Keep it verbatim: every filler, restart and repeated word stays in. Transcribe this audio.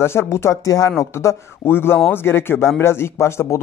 Bu taktiği her noktada uygulamamız gerekiyor. Ben biraz ilk başta.